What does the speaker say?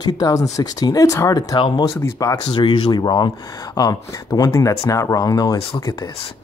2016. It's hard to tell. Most of these boxes are usually wrong. The one thing that's not wrong, though, is look at this.